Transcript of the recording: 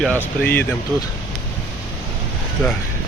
Зараз приїдемо тут. Так.